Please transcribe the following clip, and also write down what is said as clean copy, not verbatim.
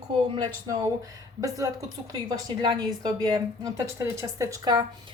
Mleczną, bez dodatku cukru i właśnie dla niej zrobię te cztery ciasteczka.